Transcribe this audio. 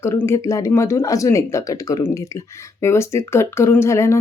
करून घेतला आणि मधून अजून एकदा कट करून घेतला. व्यवस्थित कट करून झाल्यानंतर.